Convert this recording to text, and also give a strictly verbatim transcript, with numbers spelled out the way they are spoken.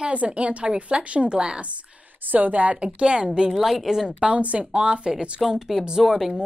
Has an anti-reflection glass so that, again, the light isn't bouncing off it. It's going to be absorbing more.